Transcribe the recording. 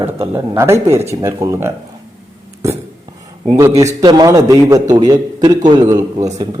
இடத்துல நடைபயிற்சி மேற்கொள்ளுங்க. உங்களுக்கு இஷ்டமான தெய்வத்துடைய திருக்கோயில்களுக்கு சென்று.